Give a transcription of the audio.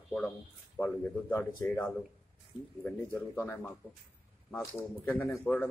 పట్టుకోవడము, వాళ్ళు ఎదురుదాడి చేయడాలు, ఇవన్నీ జరుగుతున్నాయి. మాకు ముఖ్యంగా నేను కోరడం.